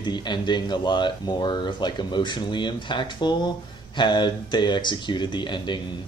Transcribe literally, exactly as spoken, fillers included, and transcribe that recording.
The ending a lot more like emotionally impactful had they executed the ending.